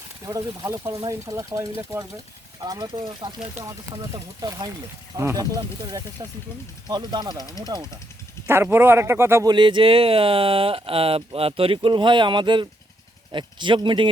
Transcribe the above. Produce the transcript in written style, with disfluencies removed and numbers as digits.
এবারে যদি ভালো ফলন হয় ইনশাল্লাহ সবাই মিলে করবে। আর আমরা তো চাষি হয়তো আমাদের সামনে একটা ভুট্টা ভাঙলো, আমরা দেখলাম ভিতরে র্যাকেটটা চিকুন, ফলও দানা দানা মোটা মোটা। তারপরেও আরেকটা কথা বলি যে তরিকুল ভাই আমাদের কৃষক মিটিংয়ে।